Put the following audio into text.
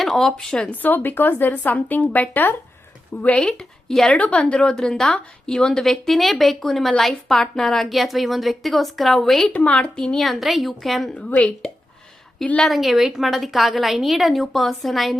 Option. So because there is something better, wait. ಎರಡು ಬಂದಿರೋದ್ರಿಂದ ಈ ಒಂದು ವ್ಯಕ್ತಿನೇ ಬೇಕು ನಿಮ್ಮ ಲೈಫ್ ಪಾರ್ಟ್ನರ್ ಆಗಿ ಅಥವಾ ಈ ಒಂದು ವ್ಯಕ್ತಿಗೋಸ್ಕರ ವೆಯ್ಟ್ ಮಾಡ್ತೀನಿ ಅಂದ್ರೆ you can wait. ಇಲ್ಲ, ನನಗೆ weight ಮಾಡೋದಕ್ಕಾಗಲ್ಲ, I need a new person, I.